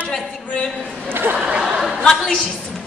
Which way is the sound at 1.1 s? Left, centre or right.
Right.